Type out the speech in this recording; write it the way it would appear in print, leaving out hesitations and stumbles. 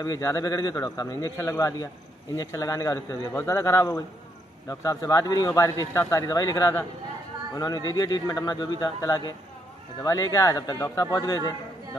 तबीयत ज़्यादा बिगड़ गई तो डॉक्टर साहब ने इंजेक्शन लगवा दिया। इंजेक्शन लगाने के बाद उसकी तबीयत बहुत ज़्यादा ख़राब हो गई। डॉक्टर साहब से बात भी नहीं हो पा रही थी, स्टाफ सारी दवाई लिख रहा था, उन्होंने दे दिया ट्रीटमेंट अपना जो भी था चला के। दवा लेके आया, तब तक डॉक्टर साहब पहुँच गए थे।